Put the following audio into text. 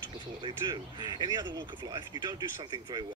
For what they do. Any other walk of life, you don't do something very well.